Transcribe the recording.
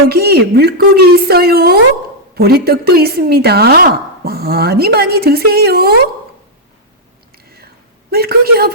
여기 물고기 있어요. 보리떡도 있습니다. 많이 많이 드세요. 물고기와.